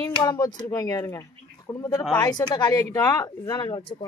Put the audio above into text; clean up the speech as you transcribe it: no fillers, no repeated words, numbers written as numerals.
மீன் குழம்பு வச்சிருக்கோம். இங்க இருங்க, குடும்பத்தோட பாயசத்தை காலியாக்கிட்டோம். இதுதான் நாங்கள் வச்ச.